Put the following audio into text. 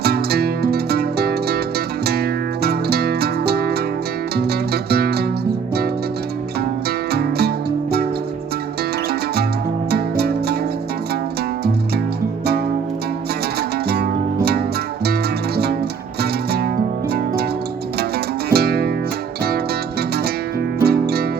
(no speech)